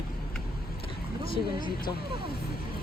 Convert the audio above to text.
지금 진짜.